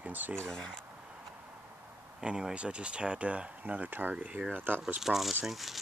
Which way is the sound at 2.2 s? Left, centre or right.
Centre.